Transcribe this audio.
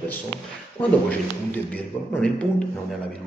Persona. Quando poi c'è il punto e virgola, non è il punto, non è la virgola.